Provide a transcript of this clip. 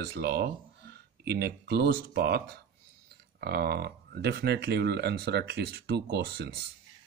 Law in a closed path, definitely will answer at least two questions.